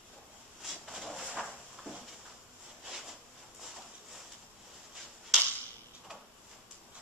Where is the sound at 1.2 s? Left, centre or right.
Centre.